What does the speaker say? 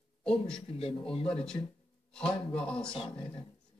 O müşküllerini onlar için hal ve asan eyle.